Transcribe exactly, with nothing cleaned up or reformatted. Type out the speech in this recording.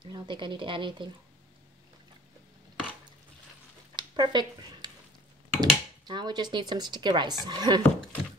I don't think I need to add anything. Perfect. Now we just need some sticky rice.